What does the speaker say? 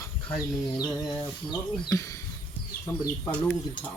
ไคแน่แล้วพี่น้อง สำบายดีป้าลุง กินข้า